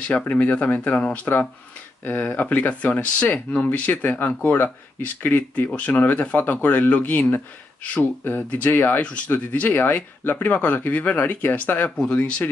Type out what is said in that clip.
Si apre immediatamente la nostra applicazione. Se non vi siete ancora iscritti o se non avete fatto ancora il login su DJI, sul sito di DJI, la prima cosa che vi verrà richiesta è appunto di inserire